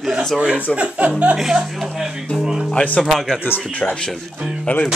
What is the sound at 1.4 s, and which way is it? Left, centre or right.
Speech, centre.